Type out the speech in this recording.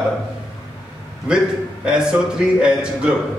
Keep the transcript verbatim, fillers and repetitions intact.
With S O three H group.